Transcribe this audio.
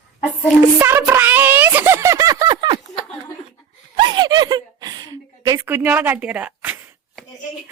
Surprise guys, കുഞ്ഞോളെ കാട്ടിയരാ.